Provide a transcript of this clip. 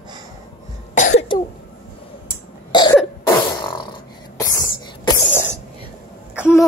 Don't. Come on.